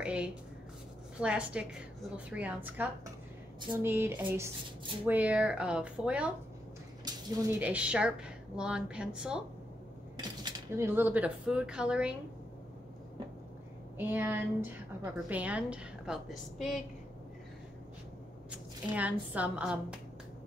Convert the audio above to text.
A plastic little 3-ounce cup. You'll need a square of foil. You will need a sharp long pencil. You'll need a little bit of food coloring and a rubber band about this big, and some